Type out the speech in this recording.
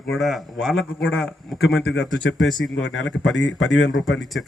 కూడా వాళ్ళకు కూడా ముఖ్యమంత్రి గారితో చెప్పేసి ఇంకో నెలకి 10,000 రూపాయలు ఇచ్చే.